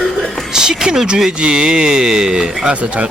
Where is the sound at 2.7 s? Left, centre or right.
Right.